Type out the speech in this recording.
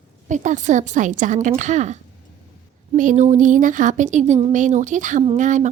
ไปตักเสิร์ฟใส่จานกันค่ะ เมนูนี้นะคะเป็นอีกหนึ่งเมนูที่ทำง่าย